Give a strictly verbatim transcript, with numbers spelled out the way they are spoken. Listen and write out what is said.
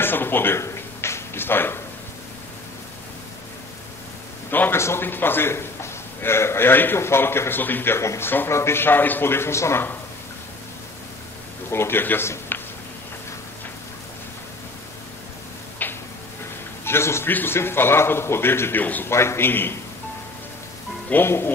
Do poder que está aí. Então a pessoa tem que fazer. É, é aí que eu falo que a pessoa tem que ter a convicção para deixar esse poder funcionar. Eu coloquei aqui assim. Jesus Cristo sempre falava do poder de Deus, o Pai em mim. Como o